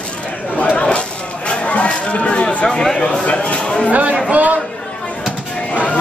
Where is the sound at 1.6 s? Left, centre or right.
Left.